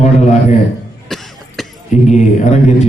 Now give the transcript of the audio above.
பாடலாக இங்கே அரங்கேற்றி.